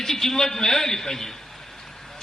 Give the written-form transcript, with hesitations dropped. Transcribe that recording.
त्याची किंमत मिळाली पाहिजे.